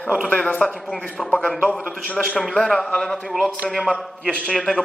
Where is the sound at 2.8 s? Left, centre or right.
Centre.